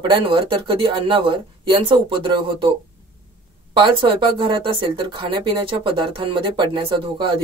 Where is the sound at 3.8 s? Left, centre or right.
Centre.